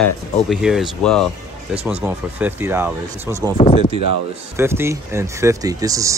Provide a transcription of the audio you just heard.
Over here as well. This one's going for $50. This one's going for $50. 50 and 50. This is